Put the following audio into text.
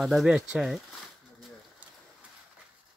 आधा भी अच्छा है.